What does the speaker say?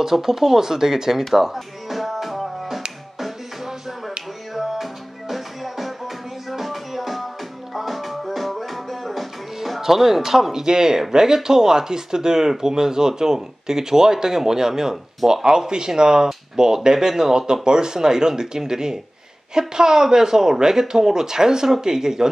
저 퍼포먼스 되게 재밌다. 저는 참 이게 레게통 아티스트들 보면서 좀 되게 좋아했던 게 뭐냐면 뭐 아웃핏이나 뭐 내뱉는 어떤 verse나 이런 느낌들이 힙합에서 레게통으로 자연스럽게 이게